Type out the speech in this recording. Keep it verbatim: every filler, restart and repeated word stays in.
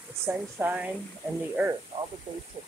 the sunshine, and the earth, all the basic.